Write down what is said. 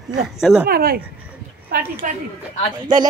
ल। Party party.